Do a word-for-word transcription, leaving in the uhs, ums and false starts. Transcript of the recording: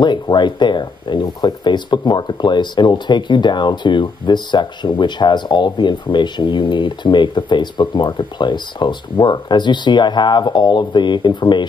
Link right there, and you'll click Facebook Marketplace and it'll take you down to this section, which has all of the information you need to make the Facebook Marketplace post work. As you see, I have all of the information.